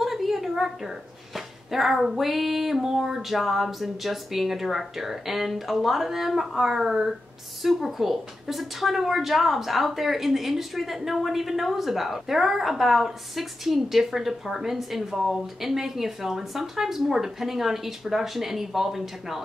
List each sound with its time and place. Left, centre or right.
0.0 s a woman's voice: centre